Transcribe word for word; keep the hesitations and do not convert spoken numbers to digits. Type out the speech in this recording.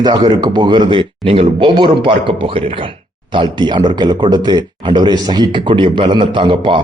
இருக்க போகிறது. நீங்கள் ஒவ்வொரும் பார்க்க போகிறீர்கள். தாழ்த்தி ஆண்டவர் கையில கொடுத்து, ஆண்டவரே சகிக்கக்கூடிய பலனை தாங்கப்பா.